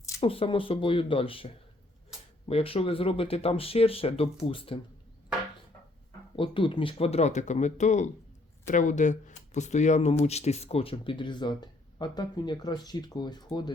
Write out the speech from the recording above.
Ну, само собою, далі. Бо якщо ви зробите там ширше, допустим, отут між квадратиками, то треба буде постійно мучитись скотчем підрізати. А так він якраз чітко ось входить.